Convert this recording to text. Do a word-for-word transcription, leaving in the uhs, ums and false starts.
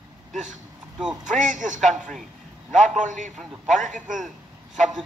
This, to free this country, not only from the political subjugation.